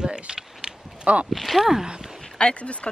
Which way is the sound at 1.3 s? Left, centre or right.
Centre.